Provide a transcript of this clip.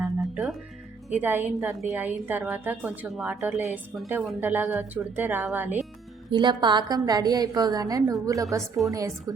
అన్నట్టు. ఇది అయిందండి. అయిన తర్వాత కొంచెం వాటర్లో వేసుకుంటే ఉండలాగా చుడితే రావాలి. ఇలా పాకం రెడీ అయిపోగానే నువ్వులు ఒక స్పూన్ వేసుకుని.